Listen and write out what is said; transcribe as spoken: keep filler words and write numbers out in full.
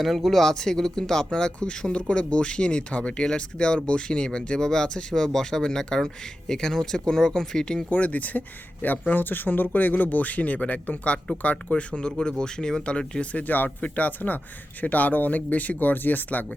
প্যানেলগুলো আছে, এগুলো কিন্তু আপনারা খুব সুন্দর করে বসিয়ে নিতে হবে। টেলার্সকে দিয়ে আবার বসিয়ে নেবেন, যেভাবে আছে সেভাবে বসাবেন না, কারণ এখানে হচ্ছে কোনো রকম ফিটিং করে দিচ্ছে। আপনারা হচ্ছে সুন্দর করে এগুলো বসিয়ে নেবেন, একদম কাট টু কাট করে সুন্দর করে বসিয়ে নেবেন, তাহলে ড্রেসের যে আউটফিটটা আছে না, সেটা আরও অনেক বেশি গর্জিয়াস লাগবে।